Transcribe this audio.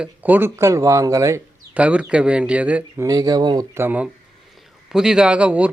கொடுக்கல் வாங்கலை தவிர்க்க வேண்டியது மிகவும் உத்தமம். புதிதாக ஊர்